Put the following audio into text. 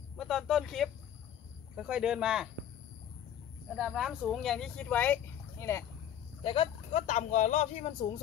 เมื่อตอนต้นคลิป ค่อยๆเดินมา ระดับน้ำสูงอย่างที่คิดไว้ นี่แหละ แต่ก็ต่ำกว่ารอบที่มันสูง